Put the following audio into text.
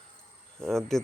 ആദ്യ.